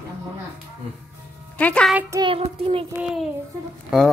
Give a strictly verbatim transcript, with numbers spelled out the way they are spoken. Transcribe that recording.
Kakak ke rotine ke.